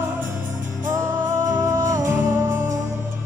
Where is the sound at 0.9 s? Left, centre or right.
Right.